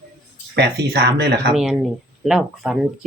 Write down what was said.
843 เลยเหรอครับ แม่นนี่ ลาวฝัน